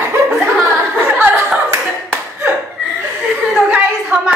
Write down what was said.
तो गाइस हम।